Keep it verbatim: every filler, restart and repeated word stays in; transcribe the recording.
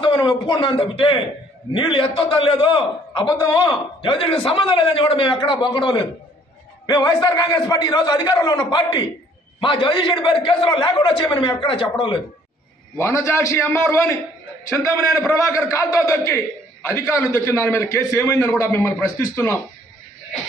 మనం ఒప్పుకున్నాం తప్పితే నీళ్లు ఎత్తొద్దని లేదు, అబద్ధము, జగదీష్కి సంబంధం లేదని కూడా మేము ఎక్కడా బొంకడం లేదు. మేము వైఎస్ఆర్ కాంగ్రెస్ పార్టీ ఈరోజు అధికారంలో ఉన్న పార్టీ, మా జగదీష్ రెడ్డి పేరు కేసులో లేకుండా చేయమని మేము ఎక్కడా చెప్పడం లేదు. వనజాక్షి ఎంఆర్ఓని చింతమనేని ప్రభాకర్ కాల్తో దొక్కి అధికారులు దొక్కిన దాని మీద కేసు ఏమైందని కూడా మిమ్మల్ని ప్రశ్నిస్తున్నాం.